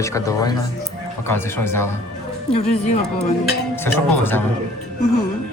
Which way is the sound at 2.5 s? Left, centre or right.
Centre.